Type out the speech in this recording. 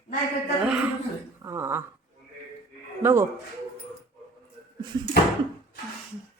नाही तर त्यातलं दुसरं. हां, बघू.